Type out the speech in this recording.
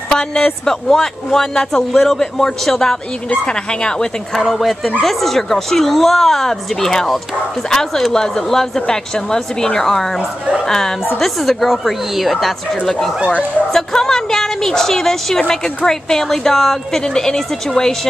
Funness, but want one that's a little bit more chilled out that you can just kind of hang out with and cuddle with, then this is your girl. She loves to be held. Just absolutely loves it, loves affection, loves to be in your arms. So this is a girl for you if that's what you're looking for. So come on down and meet Shiva. She would make a great family dog, fit into any situation.